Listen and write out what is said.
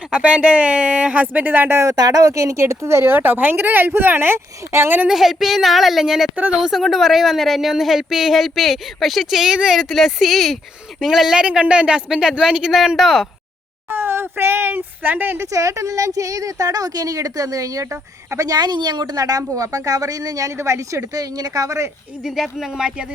അപ്പോൾ എന്റെ ഹസ്ബൻഡ് താണ്ട തടമൊക്കെ എനിക്ക് എടുത്തു തരും കേട്ടോ. ഭയങ്കര ഒരു അത്ഭുതമാണ്. അങ്ങനെ ഒന്ന് ഹെൽപ്പ് ചെയ്യുന്ന ആളല്ല. ഞാൻ എത്ര ദിവസം കൊണ്ട് പറയുക അന്നേരം എന്നെ ഒന്ന് ഹെൽപ്പ് ചെയ്യ്, ഹെൽപ്പ് ചെയ്യ്, പക്ഷെ ചെയ്ത് തരത്തില്ല. നിങ്ങളെല്ലാവരും കണ്ടോ എന്റെ ഹസ്ബൻഡ് അധ്വാനിക്കുന്നത് കണ്ടോ? ഫ്രണ്ട്സ്, താണ്ട എന്റെ ചേട്ടനെല്ലാം ചെയ്ത് തടമൊക്കെ എനിക്ക് എടുത്തു തന്നു കഴിഞ്ഞു കേട്ടോ. അപ്പം ഞാൻ ഇനി അങ്ങോട്ട് നടാൻ പോവാം. അപ്പം കവറിൽ നിന്ന് ഞാനിത് വലിച്ചെടുത്ത് ഇങ്ങനെ കവറ് ഇതിന്റെ അകത്ത് നിന്ന് അങ്ങ് മാറ്റി അത്.